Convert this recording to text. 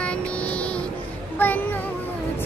बन्नु।